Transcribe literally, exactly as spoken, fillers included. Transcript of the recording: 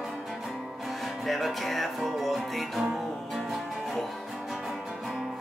Never care for what they do.